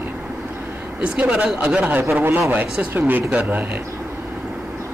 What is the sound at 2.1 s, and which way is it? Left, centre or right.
Speech, right.